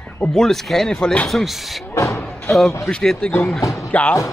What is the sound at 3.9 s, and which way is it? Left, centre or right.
Speech, left.